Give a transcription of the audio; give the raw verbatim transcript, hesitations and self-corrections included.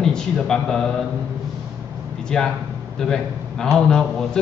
拟器的版本，底加，对不对？然后呢，我这。